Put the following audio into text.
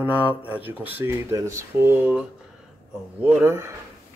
Out, as you can see, that it's full of water.